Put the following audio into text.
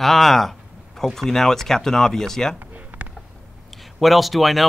Ah, hopefully now it's Captain Obvious, yeah? What else do I know?